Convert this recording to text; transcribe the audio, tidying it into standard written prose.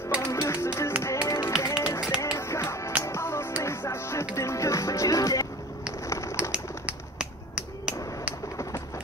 On you, so just dance, dance, dance. Come on. All those things I shouldn't do, but you dance.